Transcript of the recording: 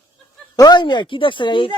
ওই মিয়া, কি দেখছে এই?